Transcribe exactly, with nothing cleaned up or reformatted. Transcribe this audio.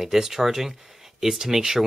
Discharging is to make sure.